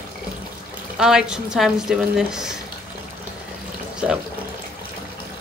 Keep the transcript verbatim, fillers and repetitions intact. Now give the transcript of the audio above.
I like sometimes doing this. So.